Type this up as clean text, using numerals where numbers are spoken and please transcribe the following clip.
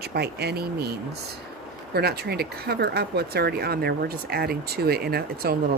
By any means. We're not trying to cover up what's already on there. We're just adding to it in its own little